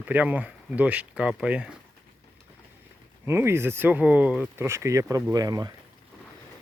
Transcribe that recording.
Прямо дощ капає. Ну і за цього трошки є проблема.